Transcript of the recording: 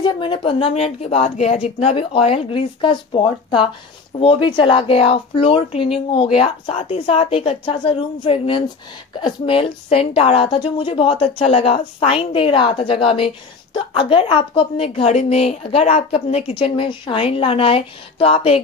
जब मैंने 15 मिनट के बाद गया, जितना भी ऑयल ग्रीस का स्पॉट था वो भी चला गया, फ्लोर क्लीनिंग हो गया, साथ ही साथ एक अच्छा सा room fragrance smell Saint आ रहा था जो मुझे बहुत अच्छा लगा, साइन दे रहा था जगह में। तो अगर आपको अपने घर में, अगर आपके अपने किचन में शाइन लाना है तो आप एक